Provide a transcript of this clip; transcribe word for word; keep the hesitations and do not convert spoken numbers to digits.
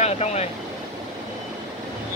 Ở trong này.